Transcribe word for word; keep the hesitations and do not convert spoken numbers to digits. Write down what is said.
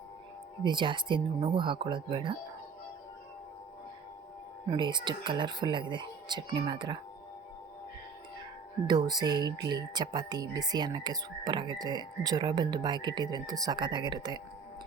ಇದು ಜಾಸ್ತಿ ನುಣ್ಣಗೂ ಹಾಕೊಳ್ಳೋದು ಬೇಡ. ನೋಡಿ, ಎಷ್ಟು ಕಲರ್ಫುಲ್ಲಾಗಿದೆ ಚಟ್ನಿ ಮಾತ್ರ. ದೋಸೆ, ಇಡ್ಲಿ, ಚಪಾತಿ, ಬಿಸಿ ಅನ್ನಕ್ಕೆ ಸೂಪರಾಗಿರುತ್ತೆ. ಜ್ವರ ಬಂದು ಬಾಯ್ಕಿಟ್ಟಿದ್ರಂತೂ ಸಖತ್ತಾಗಿರುತ್ತೆ.